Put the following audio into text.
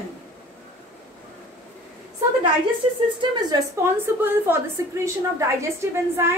So the digestive system is responsible for the secretion of digestive enzymes.